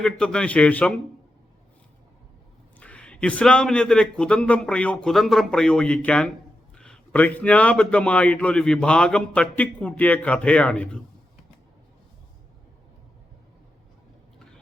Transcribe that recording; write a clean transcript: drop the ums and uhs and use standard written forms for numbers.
കാലഘട്ടത്തിന് ശേഷം ഇസ്ലാമിനെതിരെ കുതന്ത്രം പ്രയോഗിക്കാൻ പ്രതിജ്ഞാബദ്ധമായിട്ടുള്ളൊരു വിഭാഗം തട്ടിക്കൂട്ടിയ കഥയാണിത്.